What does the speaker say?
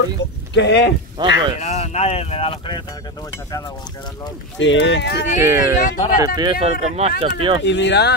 ¿Qué? Mira, nadie le da los créditos al que estuvo chapeando como que era loco. Sí. Sí, Pepe fue el que más chapeó. Y mira.